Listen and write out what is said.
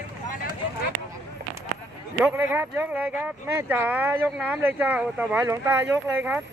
ยกเลยครับ ยกเลยครับ แม่จ๋ายกน้ำเลยเจ้าถวายหลวงตายกเลยครับ